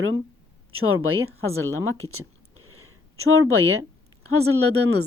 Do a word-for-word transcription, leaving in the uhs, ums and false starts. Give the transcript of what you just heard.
Çorbayı hazırlamak için. Çorbayı hazırladığınız